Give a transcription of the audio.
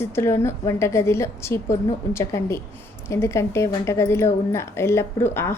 పరిస్థితుల్లోనూ వంటగదిలో చీపురును ఉంచకండి. ఎందుకంటే వంటగదిలో ఉన్న ఎల్లప్పుడూ.